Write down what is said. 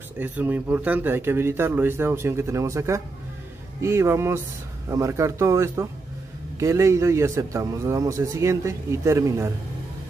Esto es muy importante, hay que habilitarlo, esta opción que tenemos acá. Y vamos a marcar todo esto que he leído y aceptamos. Le damos en siguiente y terminar.